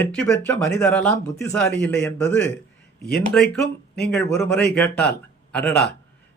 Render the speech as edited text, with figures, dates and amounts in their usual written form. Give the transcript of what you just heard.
வெற்றி பெற்ற மனிதரெல்லாம் புத்திசாலி இல்லை என்பது இன்றைக்கும் நீங்கள் ஒரு முறை கேட்டால் அடடா,